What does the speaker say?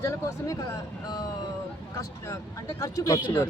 ప్రజల కోసమే అంటే ఖర్చు పెడుతున్నారు.